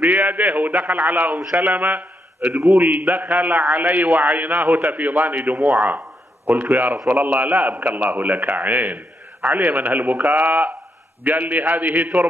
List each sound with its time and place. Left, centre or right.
0.3 s a man's voice: right
2.5 s a man's voice: centre
2.8 s a man's voice: right